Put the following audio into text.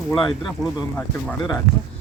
ಹುಳ ಇದ್ದರೆ ಹುಳದೊಂದು ಹಾಕಿ ಮಾಡಿದ್ರೆ ಆಯಿತು.